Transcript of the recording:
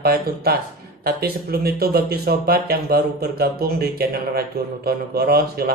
Sampai tuntas. Tapi sebelum itu, bagi sobat yang baru bergabung di channel Rajo Notonegoro,